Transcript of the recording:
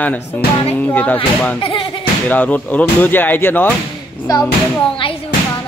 គេថាស៊ូបានគេថារត់លឿនជាងឯងទៀតណោះ សុំហ្មងឯងស៊ូបាន។